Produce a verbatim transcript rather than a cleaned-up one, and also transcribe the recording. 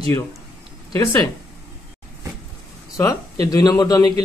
Zero' ঠিক আছে চোৱা এই দুই নম্বৰটো আমি কি।